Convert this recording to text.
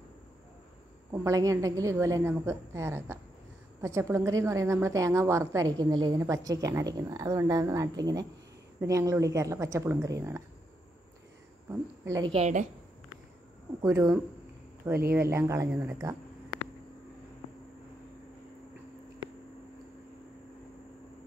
കുമ്പളങ്ങ ഉണ്ടെങ്കിൽ ഇതുപോലെ തന്നെ നമുക്ക് തയ്യാറാക്കാം. പച്ചപ്പുളിങ്കറി എന്ന് പറയുന്നത് നമ്മൾ തേങ്ങ വറുത്തരയ്ക്കുന്നില്ല, ഇതിന് പച്ചയ്ക്കാണ് അരയ്ക്കുന്നത്. അതുകൊണ്ടാണ് നാട്ടിലിങ്ങനെ ഇതിന് ഞങ്ങൾ വിളിക്കാറുള്ള പച്ചപ്പുളിങ്കറി എന്നാണ്. അപ്പം വെള്ളരിക്കായുടെ കുരുവും തൊലിയും എല്ലാം കളഞ്ഞ് നടക്കുക.